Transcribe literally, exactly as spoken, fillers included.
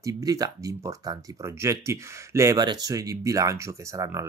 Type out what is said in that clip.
Fattibilità di importanti progetti. Le variazioni di bilancio che saranno